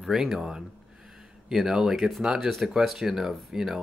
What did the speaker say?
ring on. You know, like it's not just a question of, you know,